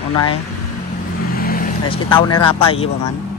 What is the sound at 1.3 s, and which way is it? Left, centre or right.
Speech, left.